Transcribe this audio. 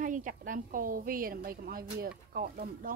ហើយយើងចាប់ផ្ដើមកូរវាដើម្បីកុំឲ្យវាកកដុំដុំ។